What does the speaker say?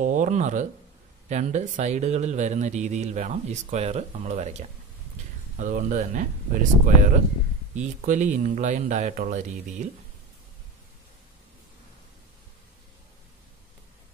Corner രണ്ട് സൈഡുകളിൽ വരുന്ന രീതിയിൽ വേണം ഈ സ്ക്വയർ നമ്മൾ വരയ്ക്കാൻ. അതുകൊണ്ട് തന്നെ ഒരു square equally inclined ആയിട്ടുള്ള രീതിയിൽ.